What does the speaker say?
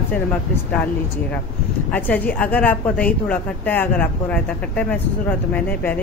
से नमक मिर्च डाल लीजिएगा। अच्छा जी, अगर आपका दही थोड़ा खट्टा है, अगर आपको रायता खट्टा महसूस हो रहा है तो मैंने पहले।